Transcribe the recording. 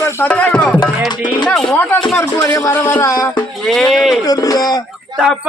ஒரு சந்தேகம். ஏண்டி? என்ன ஓட்டாடு மாதிரி போறிய வர வர? ஏய். தெரியலையே. தப்பா.